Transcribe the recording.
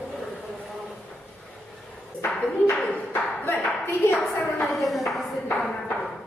Ну, давай, ти йди, Оксана, найде на.